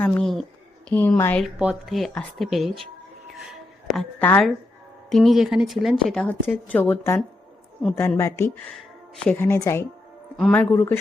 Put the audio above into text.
আমি এই মায়ের পথে আসতে পেরেছি। আর তিনি যেখানে ছিলেন সেটা হচ্ছে যোগোদ্যান উদ্যানবাটি, সেখানে যাই। আমার গুরুকে।